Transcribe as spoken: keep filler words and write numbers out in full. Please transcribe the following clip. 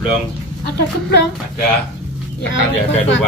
Gemblong. Ada gemblong? Ada. Ya, ya ada dua.